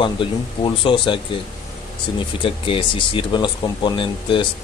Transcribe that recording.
Cuando hay un pulso, o sea que significa que si sirven los componentes.